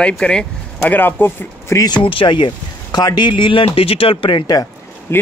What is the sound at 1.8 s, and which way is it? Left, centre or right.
Speech, left.